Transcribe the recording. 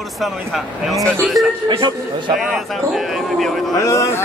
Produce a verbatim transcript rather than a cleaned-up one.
ールスターの皆さん、お疲れ様でした。柳さん、エムブイピーおめでとうございます。